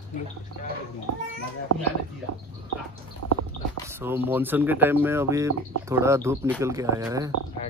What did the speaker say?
सो monsoon के time में अभी थोड़ा धूप निकल के आया है।